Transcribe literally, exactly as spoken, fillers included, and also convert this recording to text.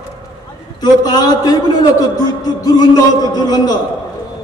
त्यो तारा त्यही पनि होइन, त्यो दुर्गन्ध हो, त्यो दुर्गन्ध।